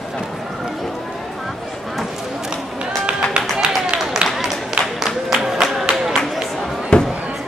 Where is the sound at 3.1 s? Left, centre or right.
Centre.